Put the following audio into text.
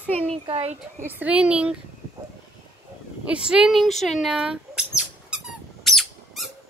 Any kite. It's raining. It's raining, Shana.